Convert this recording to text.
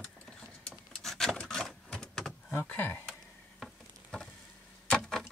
Okay.